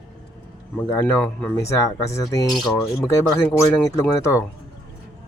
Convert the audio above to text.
Mag ano, mamisa. Kasi sa tingin ko, magkaiba kasing kulay ng itlog na ito.